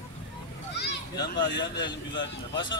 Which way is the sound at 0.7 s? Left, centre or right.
Left.